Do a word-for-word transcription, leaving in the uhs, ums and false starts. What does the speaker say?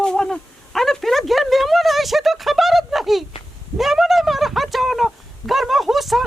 અને પેલા ઘેર મહેમાન આવે છે તો ખબર જ નહીં. મહેમાન મારા હાચવવાનો ઘરમાં હું છે.